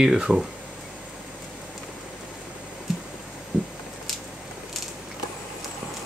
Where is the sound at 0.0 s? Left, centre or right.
Centre.